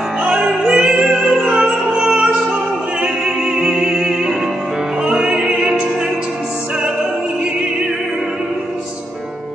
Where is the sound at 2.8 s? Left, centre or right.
Centre.